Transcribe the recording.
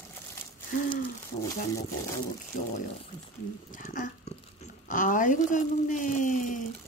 아이고 잘 먹어. 아이고 귀여워요. 자, 아이고 잘 먹네.